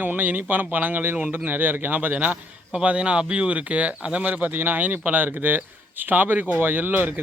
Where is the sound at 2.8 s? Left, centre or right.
Right.